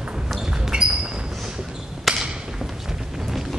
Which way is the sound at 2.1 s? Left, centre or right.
Centre.